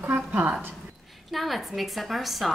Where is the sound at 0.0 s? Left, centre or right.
Right.